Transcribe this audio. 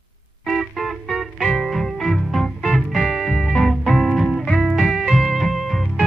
(no speech)